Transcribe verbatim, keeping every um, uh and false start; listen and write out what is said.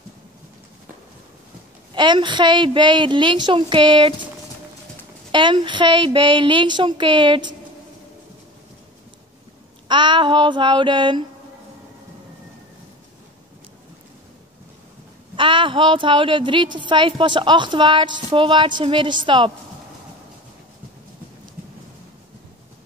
M G B linksomkeert. M G B linksomkeert. A halt houden. A halt houden, drie tot vijf passen achterwaarts, voorwaarts en middenstap.